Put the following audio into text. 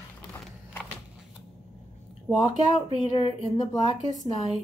Walk out, reader, in the blackest night.